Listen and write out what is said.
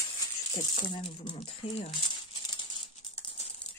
Je vais peut-être quand même vous montrer.